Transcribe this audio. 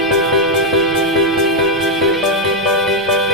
(no speech)